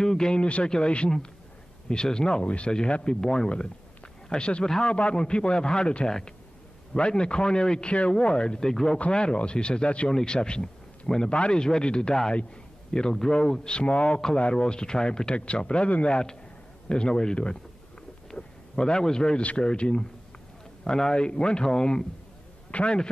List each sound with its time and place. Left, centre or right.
0.0 s a man's voice: centre
2.4 s a man's voice: left
2.7 s a man's voice: left
9.1 s a man's voice: left
22.7 s a man's voice: left